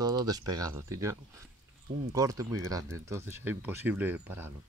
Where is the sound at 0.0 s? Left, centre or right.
Centre.